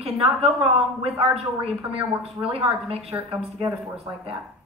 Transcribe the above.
Cannot go wrong with our jewelry, and Premier works really hard to make sure it comes together for us like that.